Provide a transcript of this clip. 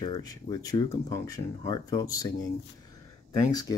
Church with true compunction, heartfelt singing, thanksgiving.